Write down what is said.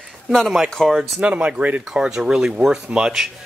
None of my cards, none of my graded cards are really worth much.